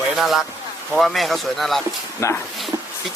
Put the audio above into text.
วยน่ารัก เพราะว่าแม่เขาสวยน่ารัก น่ะ